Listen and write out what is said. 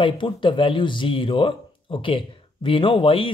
I put the value 0, okay, we know y